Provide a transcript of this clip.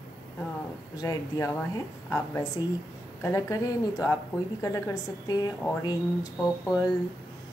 Red दिया हुआ है। आप वैसे ही कलर करें, नहीं तो आप कोई भी कलर कर सकते हैं, ऑरेंज, पर्पल।